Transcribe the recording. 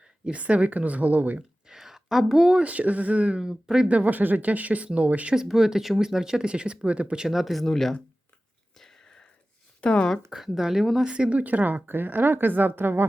І все викину з голови. Або прийде в ваше життя щось нове, щось будете чомусь навчатися, щось будете починати з нуля. Так, далі у нас ідуть раки. Раки завтра.